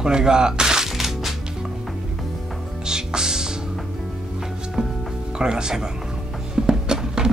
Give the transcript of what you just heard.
これが6、これが7。